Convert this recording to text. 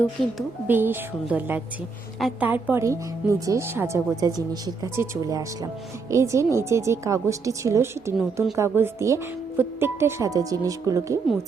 কিন্তু বেশ সুন্দর লাগছে। আর তারপরে নিজের সাজা গোজা জিনিসের কাছে চলে আসলাম। এই যে নিচে যে কাগজটি ছিল সেটি নতুন কাগজ দিয়ে প্রত্যেকটা সাজা জিনিসগুলোকে মুছে।